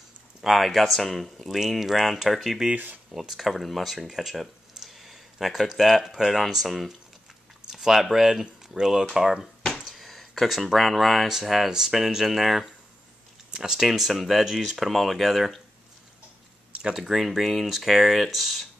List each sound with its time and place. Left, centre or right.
0.4 s speech: centre
2.7 s speech: right
3.1 s speech: centre
16.9 s speech: centre